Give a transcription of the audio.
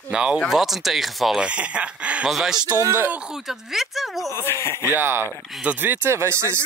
Nou, wat een tegenvaller. Want wij stonden... Heel goed, dat witte. Wow. Ja, dat witte. Wij